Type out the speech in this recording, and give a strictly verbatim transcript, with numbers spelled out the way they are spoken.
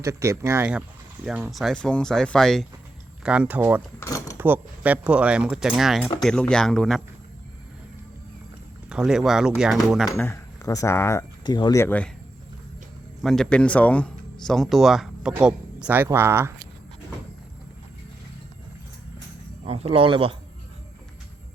จะเก็บง่ายครับ อย่างสายฟงสายไฟ การถอด พวกแป๊บพวกอะไรมันก็จะง่ายครับ เปลี่ยนลูกยางโดนัท เขาเรียกว่าลูกยางโดนัทนะภาษาที่เขาเรียกเลย มันจะเป็นสองสองตัวประกบซ้ายขวา เอาทดลองเลยบ่